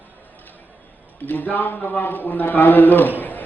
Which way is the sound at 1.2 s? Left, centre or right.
Left.